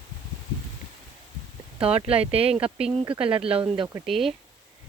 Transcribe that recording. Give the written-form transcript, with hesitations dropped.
తోటలో అయితే ఇంకా పింక్ కలర్లో ఉంది ఒకటి.